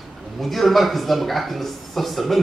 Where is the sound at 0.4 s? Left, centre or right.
Centre.